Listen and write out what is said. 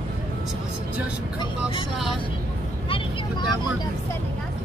So I suggest you come outside, put that work in.